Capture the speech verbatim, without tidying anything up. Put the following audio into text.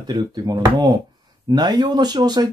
ってるっていうものの、内容の詳細。